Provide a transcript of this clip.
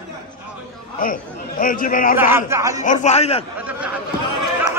إيه جيب أنا، ارفع إيدك، ارفع إيدك.